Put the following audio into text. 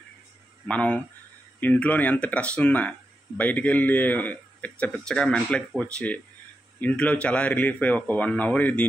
మనం ఇంట్లోని ఎంత స్ట్రెస్ ఉన్నా బయటికి వెళ్ళి పిచ్చ పిచ్చగా మెంటలెక్కి వచ్చి ఇంట్లో చాలా రిలీఫ్ అయ్యి ఒక 1 అవర్.